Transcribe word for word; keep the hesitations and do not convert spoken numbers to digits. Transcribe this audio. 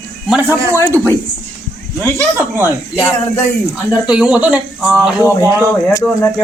મને સપનું આવ્યું તું ભાઈ. મને ક્યાં સપનું આવ્યું? એ અણદાઈ. અંદર તો એવું હતું ને. હેડો હેડો ન.